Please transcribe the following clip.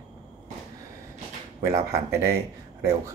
เวลาผ่านไปได้เร็ว